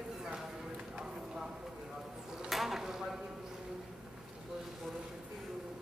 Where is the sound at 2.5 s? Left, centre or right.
Centre.